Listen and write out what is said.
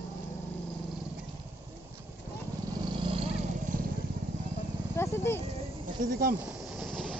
Prasiddhi. Prasiddhi, come.